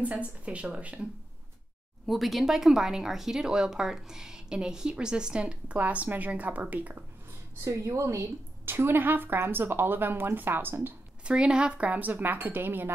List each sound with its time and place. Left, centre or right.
0.0 s a woman's voice: right
2.0 s speech: centre
5.8 s a woman's voice: right
7.6 s speech: right
8.6 s speech: right
11.2 s speech: centre
11.9 s speech: right